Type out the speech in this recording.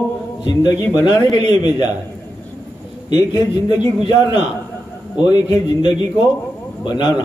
जिंदगी बनाने के लिए भेजा है। एक है जिंदगी गुजारना और एक है जिंदगी को बनाना।